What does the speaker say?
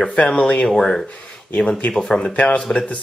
Your family or even people from the past, but at the